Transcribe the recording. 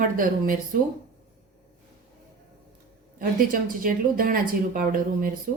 હળદર ઉમેરશું. અડધી ચમચી જેટલું ધાણા જીરું પાવડર ઉમેરશું.